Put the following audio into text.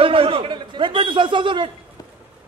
Wait, wait, sir, sir, sir, wait.